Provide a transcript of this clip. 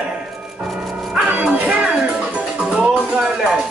Long Island.